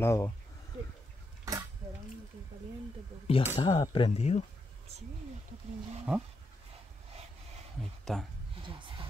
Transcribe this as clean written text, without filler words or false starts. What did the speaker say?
Lado. Sí. Esperando que caliente. Porque... ¿Ya está prendido? Sí, ya está prendido. ¿Ah? Ahí está. Ya está.